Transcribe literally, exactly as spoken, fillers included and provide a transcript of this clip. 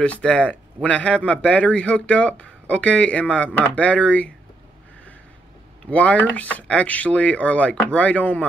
Is that when I have my battery hooked up, okay, and my, my battery wires actually are like right on my